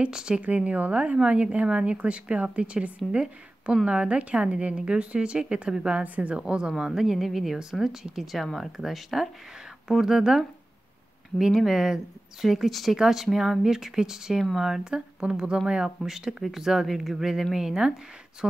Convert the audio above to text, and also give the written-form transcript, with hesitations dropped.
Çiçekleniyorlar. Hemen hemen yaklaşık bir hafta içerisinde bunlar da kendilerini gösterecek ve tabii ben size o zaman da yeni videosunu çekeceğim arkadaşlar. Burada da benim sürekli çiçek açmayan bir küpe çiçeğim vardı. Bunu budama yapmıştık ve güzel bir gübreleme ile.